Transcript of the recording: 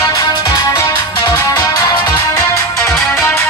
(no speech)